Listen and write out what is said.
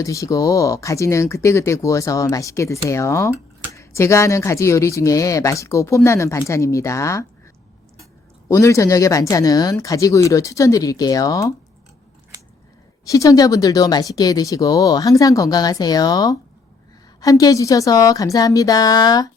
드시고 가지는 그때그때 구워서 맛있게 드세요. 제가 하는 가지 요리 중에 맛있고 폼나는 반찬입니다. 오늘 저녁의 반찬은 가지구이로 추천드릴게요. 시청자분들도 맛있게 드시고 항상 건강하세요. 함께 해주셔서 감사합니다.